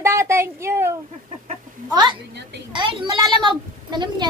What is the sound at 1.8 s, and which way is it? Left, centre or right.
Speech, centre.